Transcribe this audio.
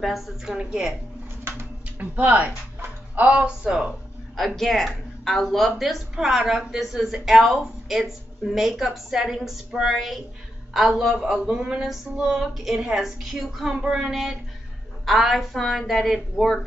Best it's gonna get. But also, again, I love this product. This is e.l.f. It's makeup setting spray. I love a luminous look. It has cucumber in it. I find that it works.